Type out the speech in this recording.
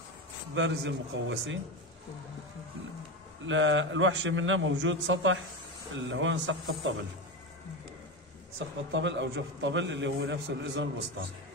بارز المقوسي. الوحشة منها موجود سطح اللي هو سقف الطبل، سقف الطبل أو جوف الطبل اللي هو نفسه الأذن الوسطى.